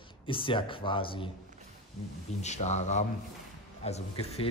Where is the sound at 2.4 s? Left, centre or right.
Centre.